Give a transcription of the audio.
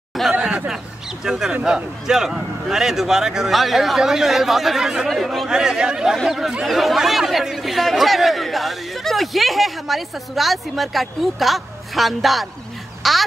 चलते रहो, चलो। अरे दोबारा करो। तो ये है हमारे ससुराल सिमर का 2 का खानदान। आज।